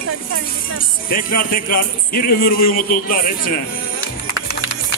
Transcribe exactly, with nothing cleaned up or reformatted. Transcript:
Tekrar tekrar bir ömür boyu mutluluklar hepsine.